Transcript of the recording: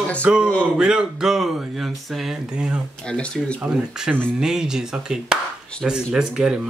Go, we don't go. You know what I'm saying? Damn. Alright, let's do this, bro. I'm gonna trim in ages. Okay, let's get it, man.